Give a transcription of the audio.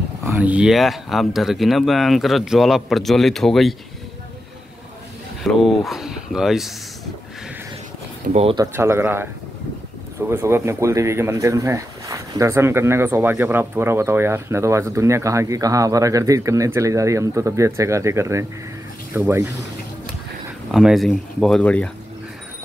ये आप धर की ना भयंकर ज्वाला प्रज्वलित हो गई। हेलो गाइस, बहुत अच्छा लग रहा है सुबह सुबह अपने कुल देवी के मंदिर में दर्शन करने का सौभाग्य प्राप्त हो रहा। बताओ यार, नहीं तो वैसे दुनिया कहाँ की कहाँ आवारागर्दी करने चली जा रही है, हम तो तभी अच्छे कार्य कर रहे हैं। तो भाई अमेजिंग, बहुत बढ़िया।